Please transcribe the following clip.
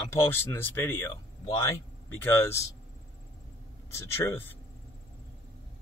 I'm posting this video. Why? Because it's the truth.